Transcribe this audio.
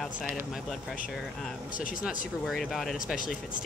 Outside of my blood pressure. So she's not super worried about it, especially if it